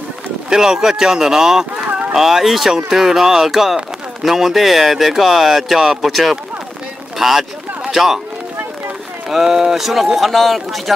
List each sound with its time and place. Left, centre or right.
0.5 s speech: centre
9.3 s speech: centre